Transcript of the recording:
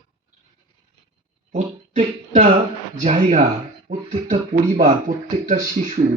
প্রত্যেকটা জায়গা, প্রত্যেকটা পরিবার, প্রত্যেকটা শিশু।